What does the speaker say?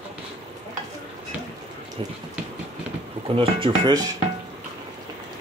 Coconut stew fish.